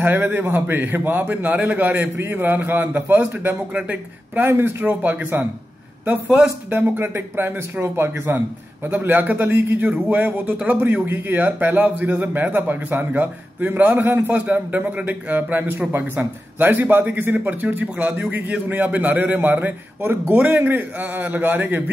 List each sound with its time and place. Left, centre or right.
0.0 s a man's voice: right
4.5 s a man's voice: right